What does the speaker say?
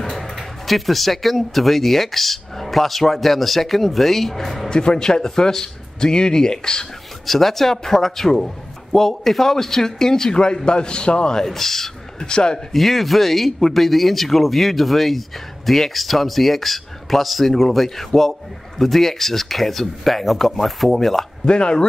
Diff the second, dv dx, plus write down the second, v, differentiate the first, du dx. So that's our product rule. Well, if I was to integrate both sides, so uv would be the integral of u dv dx times dx plus the integral of v. Well, the dx is cancelled, bang, I've got my formula. Then I